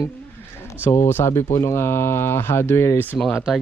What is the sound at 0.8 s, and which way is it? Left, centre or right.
Speech, left.